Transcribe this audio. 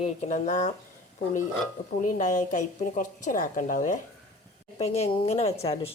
ഒഴിക്കണം. എന്നാൽ പുളി ഉണ്ടായാൽ കയ്പ്പിന് കുറച്ചൊരാക്കണ്ടാവേ. കയ്പ്പങ്ങ എങ്ങനെ വെച്ചാലും.